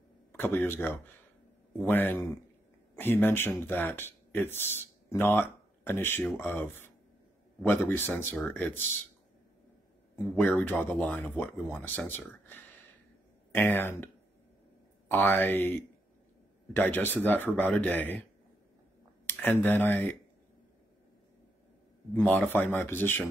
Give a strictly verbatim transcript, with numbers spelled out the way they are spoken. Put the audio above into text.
A couple years ago, when he mentioned that it's not an issue of whether we censor, it's where we draw the line of what we want to censor. And I digested that for about a day, and then I modified my position.